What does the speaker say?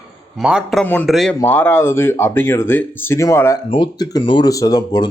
மாற்றம் ஒன்றே மாறாதது அப்படிங்கிறது சினிமாவில் 100க்கு 100% பொருந்தும்.